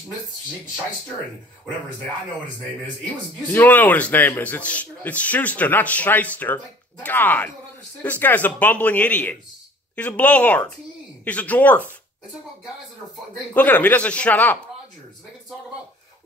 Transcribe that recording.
Smith Schuster and whatever his name. I know what his name is. He was. You don't know what his name is. It's Schuster, not Shyster. God, this guy's a bumbling idiot. He's a blowhard. He's a dwarf. They talk about guys that are Look at him. He doesn't shut up. Rodgers. They get to talk about.